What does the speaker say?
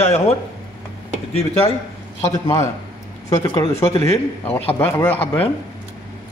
اهوت الدقيق بتاعي، حاطط معاه شوية الهيل أو الحبهان، حبهان.